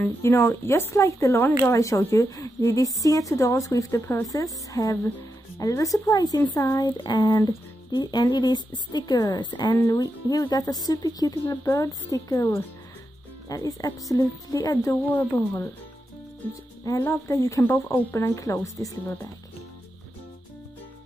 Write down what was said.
You know, just like the Larnie doll I showed you, these Signature dolls with the purses have a little surprise inside, and it is stickers. And here we got a super cute little bird sticker. That is absolutely adorable. I love that you can both open and close this little bag.